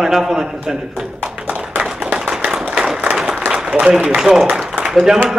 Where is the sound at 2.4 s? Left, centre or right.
Centre.